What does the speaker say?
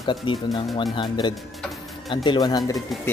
Cut dito ng 100 until 150